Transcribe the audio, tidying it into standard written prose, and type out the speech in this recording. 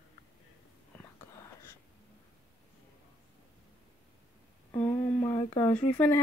Oh my gosh. Oh my gosh. We finna